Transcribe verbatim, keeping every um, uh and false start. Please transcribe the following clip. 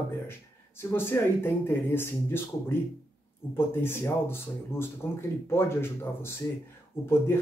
Berge. Se você aí tem interesse em descobrir o potencial do sonho lúcido, como que ele pode ajudar você, o poder